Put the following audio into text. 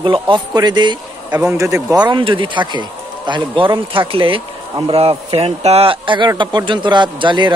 Of করে দিই এবং যদি গরম যদি থাকে তাহলে গরম থাকলে আমরা ফ্যানটা 11টা পর্যন্ত রাত জ্বালিয়ে।